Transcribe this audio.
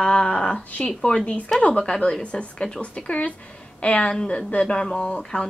sheet for the schedule book, I believe it says schedule stickers, and the normal calendar.